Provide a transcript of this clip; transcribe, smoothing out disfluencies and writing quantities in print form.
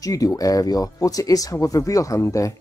Studio area, but it is however real handy.